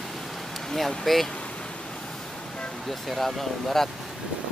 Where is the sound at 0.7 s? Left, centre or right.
Centre.